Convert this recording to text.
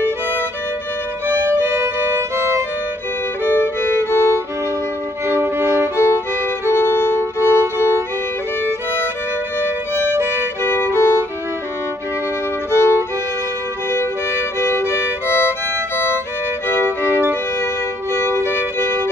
(no speech)